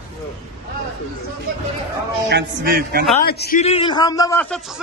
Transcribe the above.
Ganz wild, ganz Ay kişilik İlhamda varsa çıxsın.